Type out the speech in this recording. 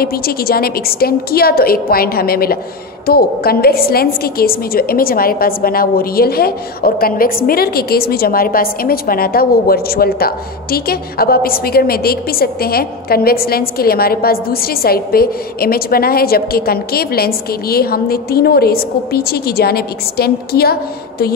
पीछे की जानिब एक्सटेंड किया तो एक पॉइंट हमें मिला। तो कन्वेक्स लेंस के केस में जो इमेज हमारे पास बना वो रियल है और कन्वेक्स मिरर के केस में जो हमारे पास इमेज बना था वो वर्चुअल था। ठीक है, अब आप इस फिगर में देख भी सकते हैं कन्वेक्स लेंस के लिए हमारे पास दूसरी साइड पे इमेज बना है, जबकि कनकेव लेंस के लिए हमने तीनों रेस को पीछे की जानिब एक्सटेंड किया तो ये।